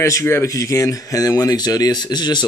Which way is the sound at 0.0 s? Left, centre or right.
Left.